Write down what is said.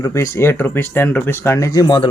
Rupees, 8 rupees, 10 rupees కాడి నుంచి మొదలు.